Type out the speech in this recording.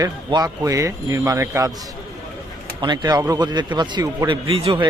Walkway নির্মাণের কাজ অনেকটাই অগ্রগতি দেখতে পাচ্ছি, উপরে ব্রিজও হয়ে।